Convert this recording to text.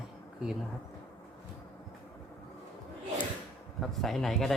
คืนนะครับ ครับสายไหนก็ได้